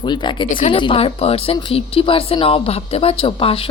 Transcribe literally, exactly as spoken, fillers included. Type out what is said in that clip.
Full package. এখানে per person fifty percent off, ভাবতে পারছো? পাঁচশো।